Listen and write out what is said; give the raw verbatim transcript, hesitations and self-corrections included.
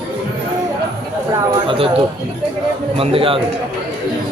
అదొద్దు, మంది కాదు.